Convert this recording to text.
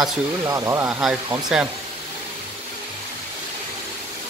Chữ là đó là hai khóm sen.